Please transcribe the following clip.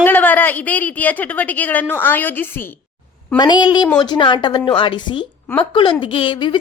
ಮಂಗಳವಾರ ಇದೇ ರೀತಿಯ ಚಟುವಟಿಕೆಗಳನ್ನು ಆಯೋಜಿಸಿ. ಮನೆಯಲ್ಲಿ ಮೋಜಿನ ಆಟವನ್ನು ಆಡಿಸಿ. ಮಕ್ಕಳೊಂದಿಗೆ ವಿವಿಧ.